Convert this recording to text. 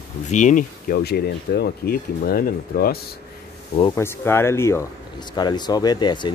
O Vini, que é o gerentão aqui, que manda no troço, ou com esse cara ali, ó. Esse cara ali só obedece.